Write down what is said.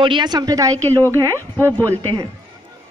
ओडिया संप्रदाय के लोग हैं वो बोलते हैं।